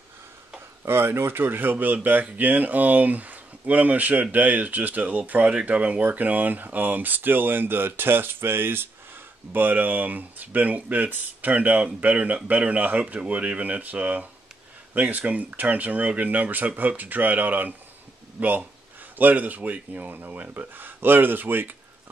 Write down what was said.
Alright, North Georgia Hillbilly back again. What I'm going to show today is just a little project I've been working on. Still in the test phase, but it's turned out better than I hoped it would even. It's I think it's going to turn some real good numbers. Hope to try it out on, well, later this week. You don't know when, but later this week.